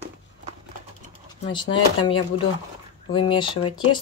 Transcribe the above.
Значит, на этом я буду вымешивать тесто.